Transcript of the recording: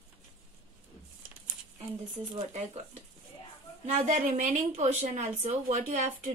And this is what I got. Now the remaining portion also, what you have to